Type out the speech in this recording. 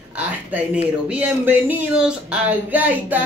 Hasta enero. Bienvenidos a Gaita.